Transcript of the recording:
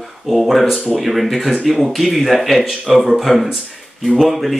or whatever sport you're in, because it will give you that edge over opponents. You won't believe.